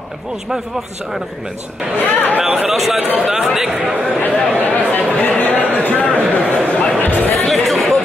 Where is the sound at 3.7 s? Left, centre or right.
Right.